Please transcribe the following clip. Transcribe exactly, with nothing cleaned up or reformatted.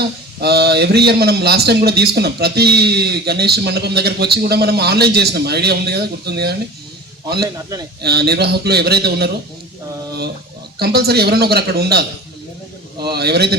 Every year మనం last time కూడా తీసుకున్నాం. ప్రతి గణేష్ మండపం దగ్గరకు వచ్చి కూడా మనం ఆన్లైన్ చేసినాం. ఐడియా ఉంది కదా, గుర్తుంది కదండి. ఆన్లైన్ అట్లనే ఆ, నిర్వాహకులు ఎవరైతే ఉన్నారో కంపల్సరీ ఎవరైనా ఒకరు అక్కడ ఉండాలి. ఆ, ఎవరైతే.